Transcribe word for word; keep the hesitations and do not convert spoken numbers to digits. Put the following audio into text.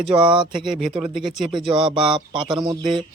যাওয়া থেকে ভেতরের দিকে চেপে যাওয়া বা পাতার মধ্যে।